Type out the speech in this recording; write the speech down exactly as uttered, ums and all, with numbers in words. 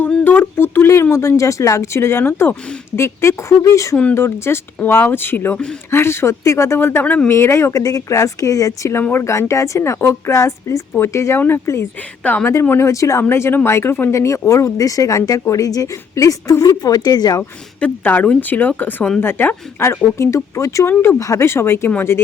সুন্দর পুতুলের মতন জাস্ট লাগছিল জানো তো, দেখতে খুবই সুন্দর, জাস্ট ওয়াও ছিল। আর সত্যি কথা বলতে আমরা মেয়েরাই ওকে দেখে ক্রাশ খেয়ে যাচ্ছিলাম। ওর গানটা আছে না, ও ক্রাশ প্লিজ পটে যাও না প্লিজ, তো আমাদের মনে হচ্ছিলো আমরাই যেন মাইক্রোফোনটা নিয়ে ওর উদ্দেশ্যে গানটা করি যে প্লিজ তুমি পটে যাও। তো দারুণ ছিল সন্ধ্যাটা। আর ও কিন্তু প্রচণ্ডভাবে সবাইকে মজা দিয়ে।